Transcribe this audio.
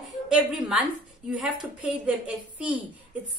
Every month you have to pay them a fee. It's